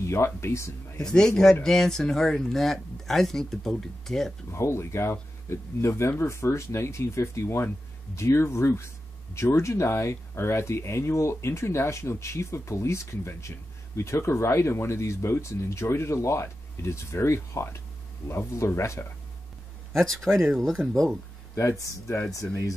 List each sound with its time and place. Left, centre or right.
0.0 s speech: left
0.9 s speech: centre
4.5 s speech: left
19.9 s speech: centre
21.5 s speech: left